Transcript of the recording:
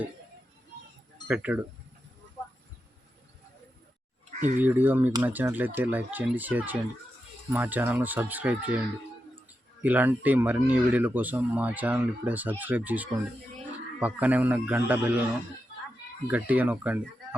పెట్టాడు. ఈ వీడియో మీకు నచ్చినట్లయితే లైక్ చేయండి, షేర్ చేయండి, మా ఛానల్ను సబ్స్క్రైబ్ చేయండి. ఇలాంటి మరిన్ని వీడియోల కోసం మా ఛానల్ ఇప్పుడే సబ్స్క్రైబ్ చేసుకోండి. పక్కనే ఉన్న గంట బెల్లను గట్టిగా నొక్కండి.